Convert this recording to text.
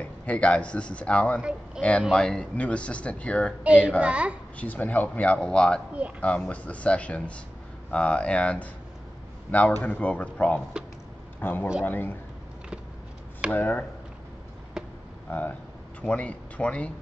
Hey guys, this is Alan and my new assistant here, Ava. She's been helping me out a lot with the sessions, and now we're going to go over the problem. We're running Flare 2020.